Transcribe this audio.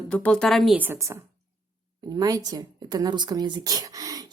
До 1,5 месяца. Понимаете? Это на русском языке.